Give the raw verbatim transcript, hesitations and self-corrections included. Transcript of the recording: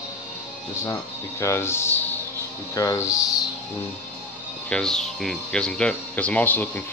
It's not because because because because I'm because I'm also looking.